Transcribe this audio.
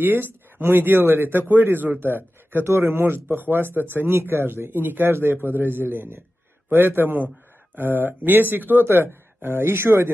Есть, мы делали такой результат, который может похвастаться не каждый и не каждое подразделение. Поэтому, если кто-то, еще один.